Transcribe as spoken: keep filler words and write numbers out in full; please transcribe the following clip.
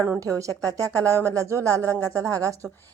आणून ठेवू शकता. त्या कलाव्यामधला जो लाल रंगाचा धागा असतो.